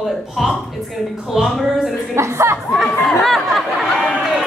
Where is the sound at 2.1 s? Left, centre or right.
Right.